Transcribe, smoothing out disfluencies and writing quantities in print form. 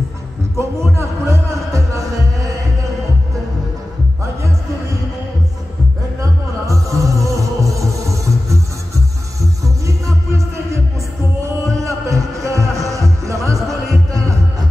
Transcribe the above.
Como una prueba ante la ley del monte, allí estuvimos enamorados. Tú misma fuiste quien buscó la penca, la más bonita.